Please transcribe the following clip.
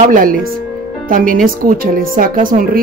Háblales, también escúchales, saca sonrisas.